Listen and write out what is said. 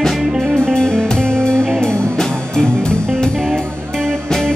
(no speech)